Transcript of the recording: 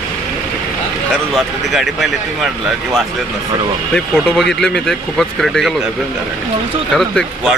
खरंच वाचले ती गाडी पाहिली तुम्ही म्हटलं की वाचलेच नसतं. नाही, फोटो बघितले मी, ते खूपच क्रिटिकल होते ते. खरंच ते.